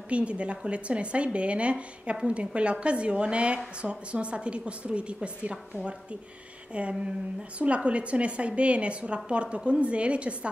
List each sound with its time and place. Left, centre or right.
0.1 s speech: right